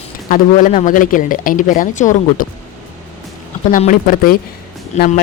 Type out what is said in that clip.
അതുപോലെ നമ്മൾ കളിക്കലുണ്ട്. അതിന്റെ പേരാണ് ചോറും കൂട്ടും. അപ്പോൾ നമ്മളിപ്പുറത്ത്.